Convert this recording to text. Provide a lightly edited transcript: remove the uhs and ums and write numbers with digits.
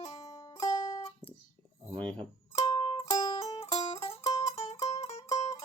เอาไหมครับ